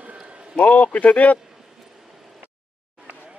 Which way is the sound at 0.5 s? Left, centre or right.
Left.